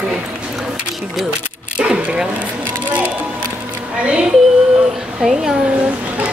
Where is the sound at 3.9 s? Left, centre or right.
Right.